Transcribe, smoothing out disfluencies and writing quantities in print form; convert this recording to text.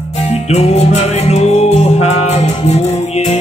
You don't really know how to go yet.